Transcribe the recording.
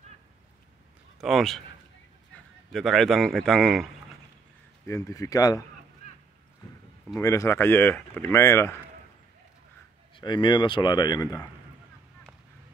Entonces, ya estas calles están identificadas. Como miren, esa es la calle primera. Ahí miren los solares ahí donde están.